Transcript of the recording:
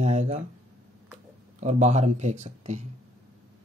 आएगा और बाहर हम फेंक सकते हैं।